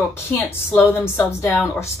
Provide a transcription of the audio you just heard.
Can't slow themselves down or stop.